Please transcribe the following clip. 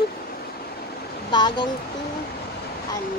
Bagong ano.